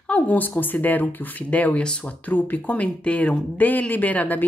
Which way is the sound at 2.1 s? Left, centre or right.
Left.